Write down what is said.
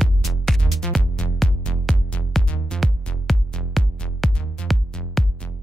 (no speech)